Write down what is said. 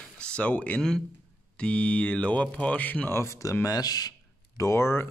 Sew in the lower portion of the mesh door.